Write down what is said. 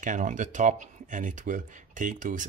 Can on the top, and it will take those.